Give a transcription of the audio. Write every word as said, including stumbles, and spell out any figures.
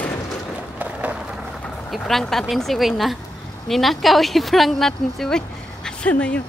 I-prank natin si Wayne na. Ninakaw, i-prank natin si Wayne. Asan na yun?